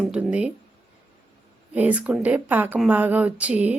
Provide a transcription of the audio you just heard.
ఉంటుంది. వేసుకుంటే పాకం బాగా వచ్చి.